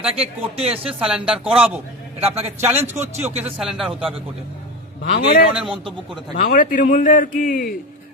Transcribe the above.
এটাকে কোর্টে এসে স্যালেন্ডার করাবো, এটা আপনাকে চ্যালেঞ্জ করছি, ওকে এসে স্যালেন্ডার হতে হবে কোর্টে। এই ধরনের মন্তব্য করে থাকে। ভাঙড়ে তৃণমূলদের কি?